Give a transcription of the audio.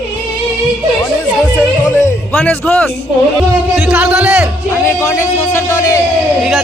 গণেশ ঘোষের দলে। গণেশ ঘোষ। তুই কার দলের? আমি গণেশ ঘোষের দলে। ঠিক আছে।